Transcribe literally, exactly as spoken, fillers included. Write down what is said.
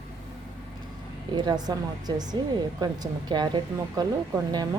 ఈ రసం వచ్చేసి కొంచెం క్యారెట్ ముక్కలు, కొన్నేమో.